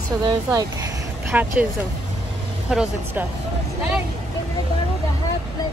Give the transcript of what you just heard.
So there's like patches of puddles and stuff.